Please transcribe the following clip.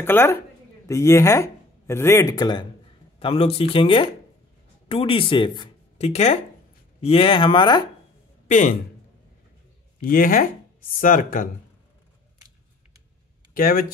Colour, तो ये है रेड कलर। तो हम लोग सीखेंगे 2D shape, ठीक है। ये है हमारा पेन, ये है सर्कल। क्या है?